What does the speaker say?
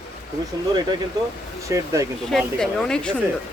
খুবই সুন্দর, এটা কিন্তু শেড দেয় কিন্তু, মাল্টি শেড দেয়, অনেক সুন্দর।